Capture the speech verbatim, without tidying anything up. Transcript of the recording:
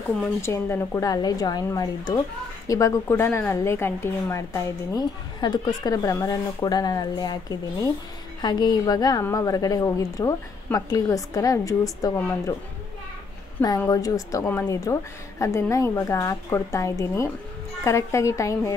ಮುಂಚೆಯಿಂದನೂ ಕೂಡ ಅಲ್ಲೇ ಜಾಯಿನ್ ಮಾಡಿದ್ದು. ಇವಾಗೂ ಕೂಡ ನಾನು ಅಲ್ಲೇ ಕಂಟಿನ್ಯೂ ಮಾಡ್ತಾಯಿದ್ದೀನಿ. ಅದಕ್ಕೋಸ್ಕರ ಭ್ರಮರನ್ನು ಕೂಡ ನಾನು ಅಲ್ಲೇ ಹಾಕಿದ್ದೀನಿ. ಹಾಗೆ ಇವಾಗ ಅಮ್ಮ ಹೊರಗಡೆ ಹೋಗಿದ್ದರು, ಮಕ್ಕಳಿಗೋಸ್ಕರ ಜ್ಯೂಸ್ ತೊಗೊಂಬಂದರು, ಮ್ಯಾಂಗೋ ಜ್ಯೂಸ್ ತೊಗೊಂಬಂದಿದ್ರು. ಅದನ್ನು ಇವಾಗ ಹಾಕ್ಕೊಡ್ತಾ ಇದ್ದೀನಿ. ಕರೆಕ್ಟಾಗಿ ಟೈಮ್.